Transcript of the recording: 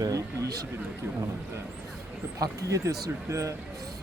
20일로 기억하는데 그 바뀌게 됐을 때.